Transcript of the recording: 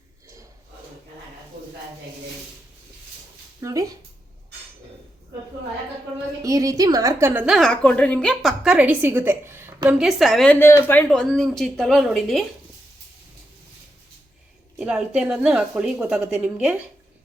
ನೋಡಿ, ಈ ರೀತಿ ಮಾರ್ಕ್ ಅನ್ನೋದನ್ನ ಹಾಕೊಂಡ್ರೆ ನಿಮಗೆ ಪಕ್ಕ ರೆಡಿ ಸಿಗುತ್ತೆ. ನಮಗೆ 7.1 ಇಂಚ್ ಇತ್ತಲ್ವ, ನೋಡಿಲಿ, ಇಲ್ಲ ಅಳತೆ ಅನ್ನೋದನ್ನ ಹಾಕ್ಕೊಳ್ಳಿ, ಗೊತ್ತಾಗುತ್ತೆ ನಿಮಗೆ.